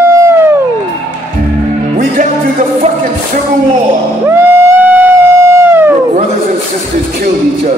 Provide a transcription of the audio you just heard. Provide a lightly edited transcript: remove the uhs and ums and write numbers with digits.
We got through the fucking Civil War, where brothers and sisters killed each other.